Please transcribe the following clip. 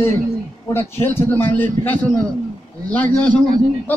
एउटा खेल क्षेत्रमा हामीले विकास गर्न लागिरहेका छौँ।